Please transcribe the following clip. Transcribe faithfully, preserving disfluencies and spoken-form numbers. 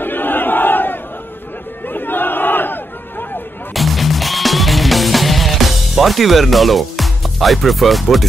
Party வேர்னாலும் I prefer Botticelli.